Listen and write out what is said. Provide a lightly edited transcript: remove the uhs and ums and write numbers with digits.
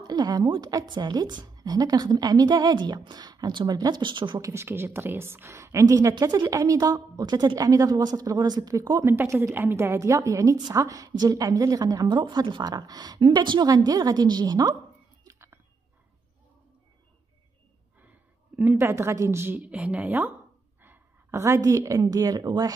العمود الثالث. هنا كنخدم أعمدة عادية. هانتوما البنات باش تشوفوا كيفاش كيجي الطريس. عندي هنا 3 الأعمدة وثلاثة الأعمدة في الوسط بالغرز ال picot، من بعد 3 الأعمدة عادية، يعني 9 ديال الأعمدة اللي غنعمروا في هذا الفراغ. من بعد شنو غندير؟ غادي نجي هنا، من بعد غادي نجي هنايا، غادي ندير.